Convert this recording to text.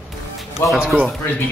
Well, That's cool.